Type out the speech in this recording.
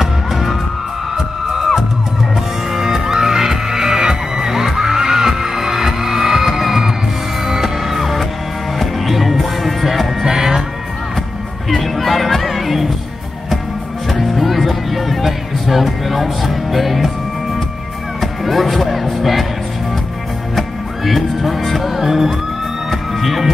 In a water tower town, everybody knows church doors are the only thing that's open on Sundays. Word travels fast, wheels turn slow. Yeah.